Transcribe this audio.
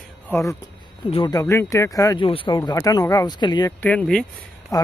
और जो doubling track है जो उसका उद्घाटन होगा उसके लिए एक ट्रेन भी।